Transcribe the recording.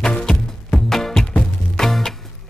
(no speech)